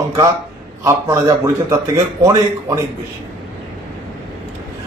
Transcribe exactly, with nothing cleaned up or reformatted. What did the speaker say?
সংখ্যা আপনারা যা বলেছেন তার থেকে অনেক অনেক বেশি।